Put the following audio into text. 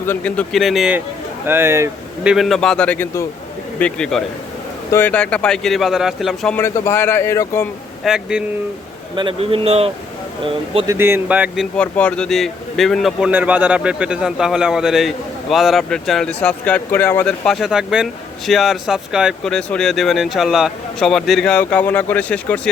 লোকজন কিন্তু কিনে নিয়ে বিভিন্ন বাজারে কিন্তু বিক্রি করে। তো এটা একটা পাইকারি বাজারে আসছিলাম। সম্মানিত ভাইরা, এরকম একদিন মানে বিভিন্ন প্রতিদিন বা একদিন পর পর যদি বিভিন্ন পণ্যের বাজার আপডেট পেতে চান, তাহলে আমাদের এই বাজার আপডেট চ্যানেলটি সাবস্ক্রাইব করে আমাদের পাশে থাকবেন, শেয়ার সাবস্ক্রাইব করে ছড়িয়ে দেবেন ইনশাল্লাহ। সবার দীর্ঘায়ু কামনা করে শেষ করছি।